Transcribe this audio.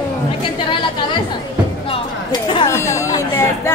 Hay que enterrar la cabeza. No. Qué linda está.